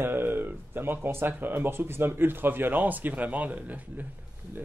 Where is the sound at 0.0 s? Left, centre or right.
Right.